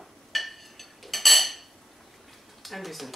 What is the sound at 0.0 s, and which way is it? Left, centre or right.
Dishes, centre.